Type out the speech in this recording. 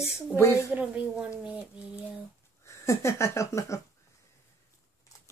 This is really gonna be 1 minute video. I don't know.